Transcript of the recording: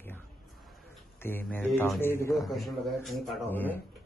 गया। ते मेरे ताऊ जी।